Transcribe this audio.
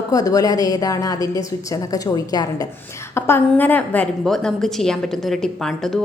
അതുപോലെ അത് ഏതാണ് അതിന്റെ സ്വിച്ച് എന്നൊക്കെ ചോദിക്കാറുണ്ട്. അപ്പം അങ്ങനെ വരുമ്പോൾ നമുക്ക് ചെയ്യാൻ പറ്റുന്ന ഒരു ടിപ്പാണ് കേട്ടോ.